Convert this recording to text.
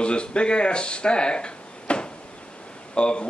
Was this big ass stack of